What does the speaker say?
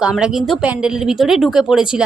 আমরা কিন্তু প্যান্ডেলের ভিতরে ঢুকে পড়েছিলাম।